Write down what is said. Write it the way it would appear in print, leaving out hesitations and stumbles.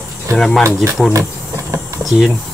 เยอรมัน ญี่ปุ่น จีน